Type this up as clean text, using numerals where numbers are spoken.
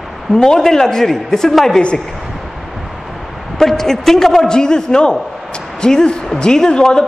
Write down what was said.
More than luxury. This is my basic. But think about Jesus, no. Jesus was a